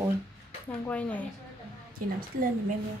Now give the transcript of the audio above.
Đang quay nè. Chị nằm xích lên giùm em nha.